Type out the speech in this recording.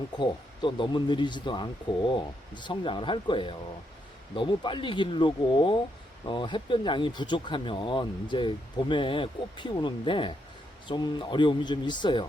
않고 또 너무 느리지도 않고 이제 성장을 할 거예요. 너무 빨리 기르고 햇볕 양이 부족하면 이제 봄에 꽃 피우는데 좀 어려움이 좀 있어요.